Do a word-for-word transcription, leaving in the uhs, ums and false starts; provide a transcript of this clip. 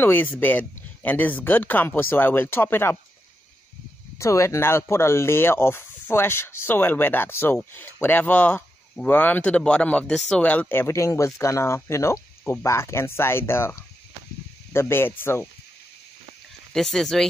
Raised bed, and this good compost, so I will top it up to it, and I'll put a layer of fresh soil with that. So whatever worm to the bottom of the soil, everything was gonna, you know, go back inside the the bed. So this is right.